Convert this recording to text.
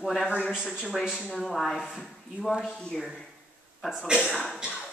Whatever your situation in life, you are here, but so is God.